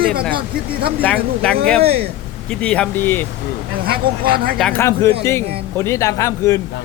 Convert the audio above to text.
แบบนั้นคิดดีทำดี ดัง นะลูก ดังแค่ เอ้ย คิดดีทำดี เออหักองค์กรหัก ดังข้ามคืนจริง คนนี้ดังข้ามคืน